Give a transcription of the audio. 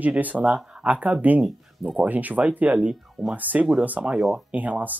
Redirecionar a cabine, no qual a gente vai ter ali uma segurança maior em relação